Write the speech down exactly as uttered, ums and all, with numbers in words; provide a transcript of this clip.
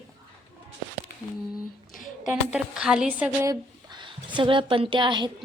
हम्म, त्यानंतर खाली सगळे सगळ्या पंत्या आहेत.